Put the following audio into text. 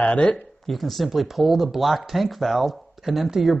At it, you can simply pull the black tank valve and empty your